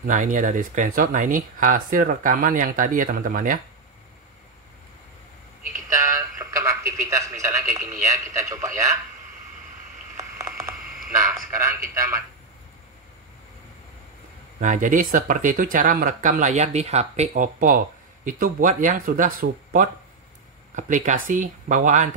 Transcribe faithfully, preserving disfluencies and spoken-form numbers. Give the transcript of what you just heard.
Nah, ini ada di screenshot. Nah, ini hasil rekaman yang tadi ya teman-teman ya. Ini kita rekam aktivitas misalnya kayak gini ya, kita coba ya. Nah, sekarang kita mati. Nah, jadi seperti itu cara merekam layar di H P Oppo. Itu buat yang sudah support aplikasi bawaan.